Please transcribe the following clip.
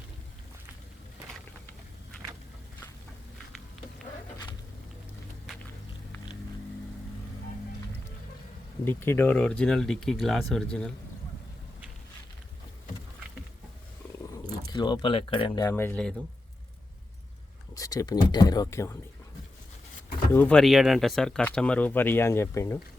Dickey door original, dickey glass original. Dickey లోపల ఎక్కడేం damage లేదు. Stepney tyre okay ఉంది. ఊపర్ ఇయ్యాడంట sir customer, ఊపర్ ఇయ్య అని చెప్పిండు.